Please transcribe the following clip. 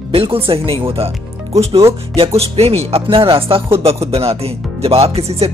बिल्कुल सही नहीं होता। कुछ लोग या कुछ प्रेमी अपना रास्ता खुद ब खुद बनाते हैं। जब आप किसी से